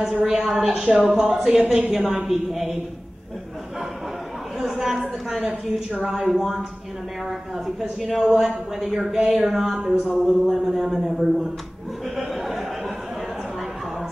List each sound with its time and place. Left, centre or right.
0.0 s a man's voice: centre
1.7 s speech: centre
2.2 s a man's voice: centre
4.6 s a sound: centre
6.0 s speech: centre
8.0 s a man's voice: centre
9.9 s a man's voice: centre
12.2 s a sound: centre